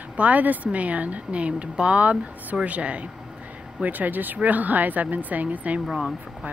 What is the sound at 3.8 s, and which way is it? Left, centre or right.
A woman's voice, right.